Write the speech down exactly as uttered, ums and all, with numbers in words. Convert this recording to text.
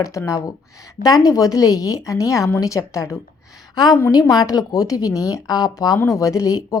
పడుతున్నావు, దాన్ని వదిలేయి అని ఆ ముని చెప్తాడు. ఆ ముని మాటలు కోతి విని ఆ పామును వదిలి.